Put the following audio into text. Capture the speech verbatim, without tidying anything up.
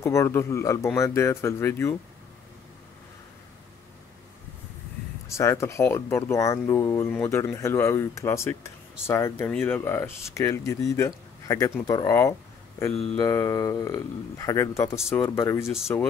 برضو الألبومات ديت في الفيديو. ساعات الحائط برضو عنده ال modern حلو قوي وكلاسيك، ساعات جميلة بأشكال جديدة، حاجات مطرقعة، الحاجات بتاعة الصور، براويز الصور.